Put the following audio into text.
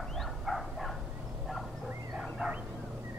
(no speech)